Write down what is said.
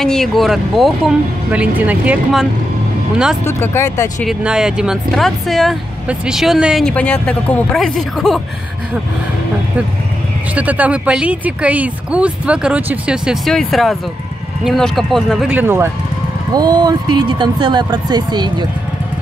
Город Бохум, Валентина Хекман. У нас тут какая-то очередная демонстрация, посвященная непонятно какому празднику. Что-то там и политика, и искусство, короче, все-все-все и сразу. Немножко поздно выглянула. Вон впереди там целая процессия идет.